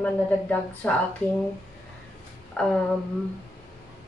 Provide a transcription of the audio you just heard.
Nadagdag sa aking